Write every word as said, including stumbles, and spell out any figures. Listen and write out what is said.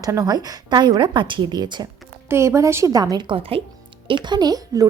পাঠানো হয়, তাই ওরা পাঠিয়ে দিয়েছে। তো এবার আসি দামের কথায়। এখানে।